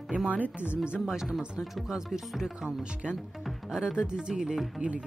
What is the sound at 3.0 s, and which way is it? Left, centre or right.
Speech, centre.